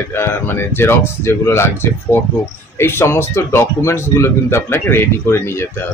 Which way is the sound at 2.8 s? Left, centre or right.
Left.